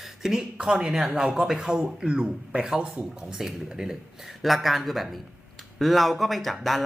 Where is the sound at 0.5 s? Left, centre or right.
Centre.